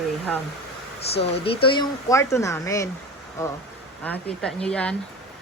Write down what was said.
Graham. So, dito yung kwarto namin. Oh, kita nyo yan.